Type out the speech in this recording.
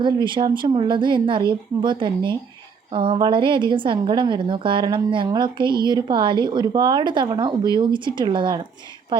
വിഷാംശമുള്ളത് എന്നറിയുമ്പോൾ തന്നെ വളരെയധികം സങ്കടം വരുന്നു. കാരണം ഞങ്ങളൊക്കെ ഈ ഒരു പാല് ഒരുപാട് തവണ ഉപയോഗിച്ചിട്ടുള്ളതാണ്.